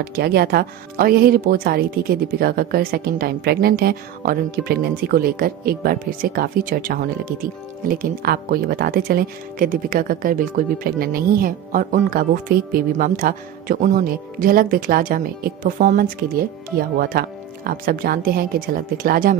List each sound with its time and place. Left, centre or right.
0.0 s speech: right